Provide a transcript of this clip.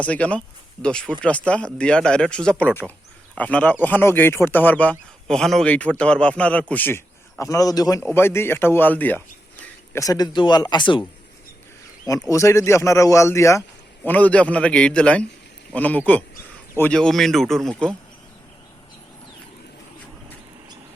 আছে কেন 10 ফুট রাস্তা দিয়া ডাইরেক্ট সোজা প্লট। আপনারা ওখানেও গেট করতে পারবা, ওখানেও গেট করতে পারবা, আপনারা খুশি। আপনারা যদি ওখানে ওবাই দিই একটা ওয়াল দিয়া, এক সাইডে তো ওয়াল আছেও, ও সাইডে দিয়ে আপনারা ওয়াল দিয়া অন্য যদি আপনারা গেট দিলাইন অন্য মুখো, ওই যে ও মেইন রোডের মুখো।